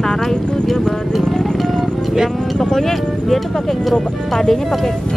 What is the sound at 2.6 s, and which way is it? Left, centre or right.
Speech, centre.